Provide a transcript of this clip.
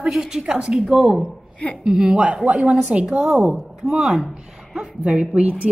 Chika, oh, sige, go. What you wanna say? Go. Come on. Oh, very pretty.